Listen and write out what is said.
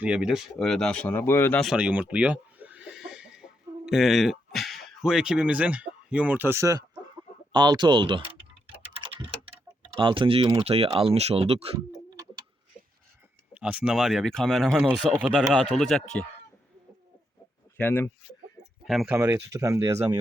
Yumurtlayabilir öğleden sonra. Bu öğleden sonra yumurtluyor. Bu ekibimizin yumurtası 6 oldu. 6. yumurtayı almış olduk. Aslında var ya, bir kameraman olsa o kadar rahat olacak ki. Kendim hem kamerayı tutup hem de yazamıyorum.